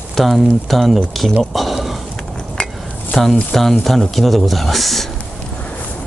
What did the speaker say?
タンタヌキのタンタンタヌキのでございます。